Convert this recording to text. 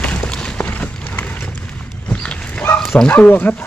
สองตัวครับ